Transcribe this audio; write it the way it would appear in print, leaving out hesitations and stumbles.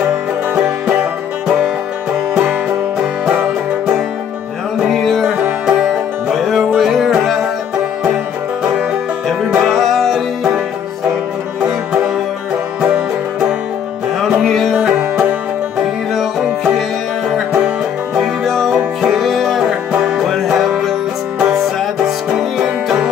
Down here, where we're at, everybody's equally poor. Down here, we don't care, we don't care what happens outside the screen door.